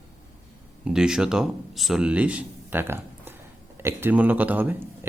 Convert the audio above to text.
240 টাকা। একটির মূল্য কত হবে?